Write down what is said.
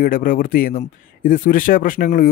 പ്രവൃത്തിയെന്നും ഇത് സുരക്ഷാ പ്രശ്നങ്ങൾ.